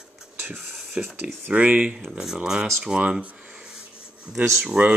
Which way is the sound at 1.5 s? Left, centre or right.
Right.